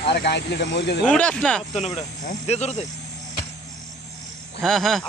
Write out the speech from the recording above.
আরে গায়ে দিলে এটা মরে যাবে। উড়াস না। দে জোরে দে। হ্যাঁ হ্যাঁ।